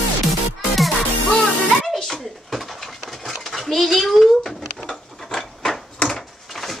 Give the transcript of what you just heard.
Ah là là. Bon, je vais laver les cheveux. Mais il est où?